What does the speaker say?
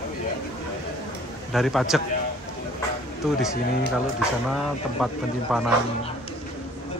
Dari pajak. Itu di sini, kalau di sana tempat penyimpanan.